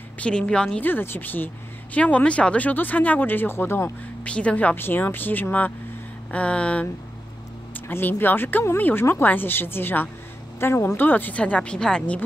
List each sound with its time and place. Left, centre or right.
0.2 s speech: centre
0.8 s speech: left
4.2 s speech: centre
7.9 s speech: left; by 12.2 s centre